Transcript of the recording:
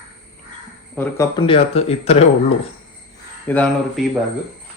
ഒരു കപ്പിന്റെ അകത്ത് ഇത്രയേ ഉള്ളൂ. ഇതാണ് ഒരു ടീ ബാഗ്.